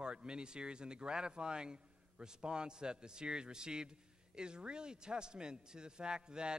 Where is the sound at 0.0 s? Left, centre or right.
Right.